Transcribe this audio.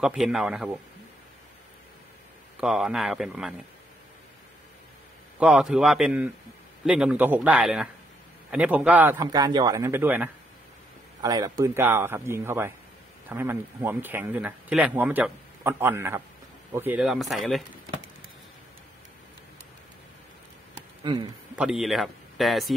ก็เพ้นเอานะครับผม ก็หน้าก็เป็นประมาณนี้ ก็ถือว่าเป็นเล่นกับ1:6ได้เลยนะ อันนี้ผมก็ทำการหยอดอันนั้นไปด้วยนะ อะไรล่ะปืนกาวครับ ยิงเข้าไป ทำให้มันหัวมันแข็งขึ้นนะ ที่แรกหัวมันจะอ่อนๆนะครับ โอเคเดี๋ยวเรามาใส่กันเลย พอดีเลยครับ แต่สี